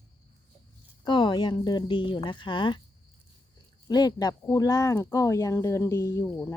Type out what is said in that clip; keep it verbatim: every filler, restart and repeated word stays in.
ก็ยังเดินดีอยู่นะคะ เลขดับคู่ล่างก็ยังเดินดีอยู่นะ